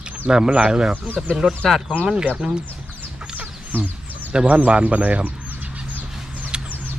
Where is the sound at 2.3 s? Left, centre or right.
Right.